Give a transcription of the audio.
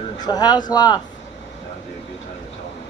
So how's life? Now'd be a good time to tell me.